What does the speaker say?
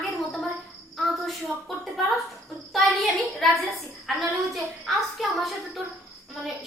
আগের মতো আমার আদর সোহাগ করতে পারো তাইলেই আমি রাজি আছি। আর নাহলে হচ্ছে আজকে আমার সাথে তোর মানে।